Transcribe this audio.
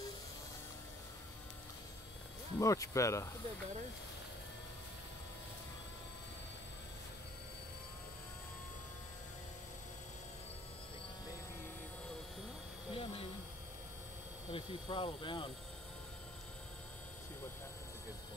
Much better. A bit better. Maybe a little too much. But Yeah, maybe. But if you throttle down, see what happens. That's a good point.